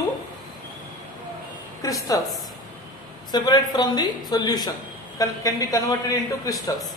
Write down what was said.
Crystals, separate from the solution, can be converted into crystals.